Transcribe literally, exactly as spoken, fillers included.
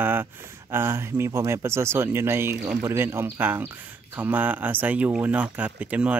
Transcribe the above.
อ่ามีพ่อแม่ประชาชนอยู่ในบริเวณอ้อมข้างเข้ามาอาศัยอยู่เนาะก็เป็นจำนวน